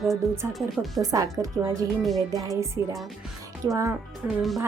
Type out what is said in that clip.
दूध साखर, फक्त साखर किंवा जेही नैवेद्य आहे, शिरा किंवा भात.